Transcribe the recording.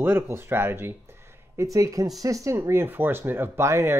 Political strategy. It's a consistent reinforcement of binary.